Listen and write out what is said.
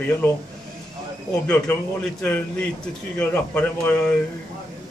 Och Björklöven var lite tycker jag, rappare än vad jag.